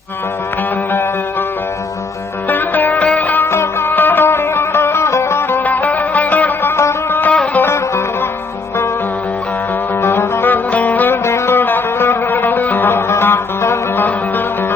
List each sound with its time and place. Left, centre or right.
2.5 s music: left
3.4 s music: left
6.7 s music: left
7.2 s music: left
7.6 s music: left
10.0 s music: left
11.1 s music: left